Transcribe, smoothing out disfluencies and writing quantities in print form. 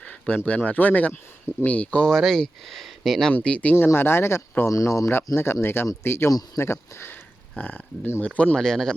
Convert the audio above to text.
เพื่อนๆว่าช่วยไหมครับ มีก็ได้ แนะนำติติงกันมาได้นะครับพร้อมน้อมรับนะครับในคำติชมนะครับ มืดฝนมาแล้วนะครับ